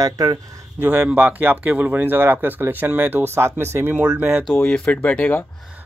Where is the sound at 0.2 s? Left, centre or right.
Right.